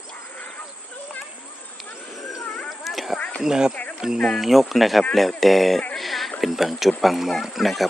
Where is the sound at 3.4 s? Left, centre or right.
Right.